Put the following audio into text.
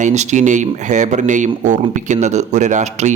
ഐൻസ്റ്റീനെയും ഹേബറിനെയും ഓർമ്മിപ്പിക്കുന്നത് ഒരു രാഷ്ട്രീയ.